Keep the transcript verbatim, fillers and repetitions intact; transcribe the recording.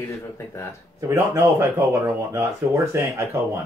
Don't think that. So we don't know if I call one or not. So we're saying I call one.